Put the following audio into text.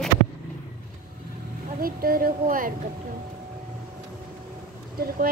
अभी तेरे को ऐड करती हूँ, तेरे को।